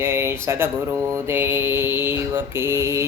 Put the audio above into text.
જય સદગુરુદેવ કી.